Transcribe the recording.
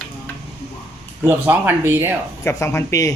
เกือบ2,000 ปีแล้ว เกือบ2,000 ปี